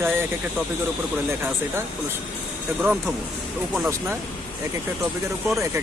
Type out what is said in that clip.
এক একটা টপিকের উপর করে লেখা আছে। এটা কোনো গ্রন্থ, উপন্যাস না, এক একটা টপিকের উপর এক।